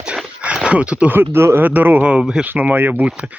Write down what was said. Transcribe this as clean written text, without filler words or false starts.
Тут дорога обично має бути.